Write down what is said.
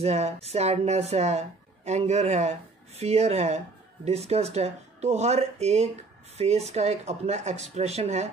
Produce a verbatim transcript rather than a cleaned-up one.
है, सैडनेस है, एंगर है, फियर है, डिस्गस्ट है। तो हर एक फेस का एक अपना एक्सप्रेशन है।